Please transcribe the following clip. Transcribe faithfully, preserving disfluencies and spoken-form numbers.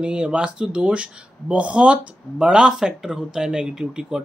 नहीं है। वास्तु दोष बहुत बड़ा फैक्टर होता है नेगेटिविटी को।